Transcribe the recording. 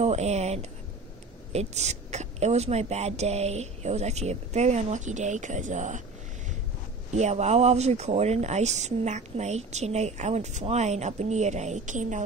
And it was my bad day. It was actually a very unlucky day because, yeah, while I was recording, I smacked my chin. I went flying up in the air and I came down.